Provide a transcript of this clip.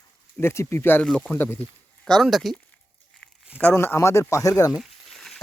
দেখছি পিপিআরের লক্ষণটা বেশি। কারণটা কি? কারণ আমাদের পাশের গ্রামে।